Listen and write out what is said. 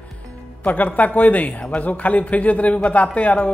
पकड़ता कोई नहीं है, बस वो खाली फिजियोथेरेपी बताते हैं और।